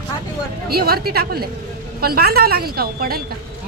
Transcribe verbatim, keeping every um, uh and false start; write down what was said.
ये वरती टाकून दे, पण बांधावं लागेल का हो? पडेल का?